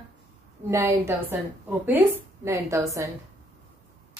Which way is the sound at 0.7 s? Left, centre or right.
Centre.